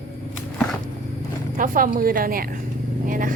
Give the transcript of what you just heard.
เท่าฝ่ามือเราเนี่ยนะคะ